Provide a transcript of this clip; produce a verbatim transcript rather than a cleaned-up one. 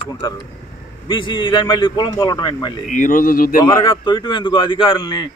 ఉంటారు బీసీ ఇదని మళ్ళీ కులం పోలటం ఏంటి మళ్ళీ ఈ రోజు చూద్దాం. ఒకరుగా తొయ్యటం ఎందుకు అధికారుల్ని?